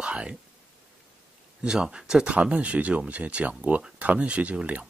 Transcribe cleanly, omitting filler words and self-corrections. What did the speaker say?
牌。你想，在谈判学界，我们现在讲过，谈判学界有两。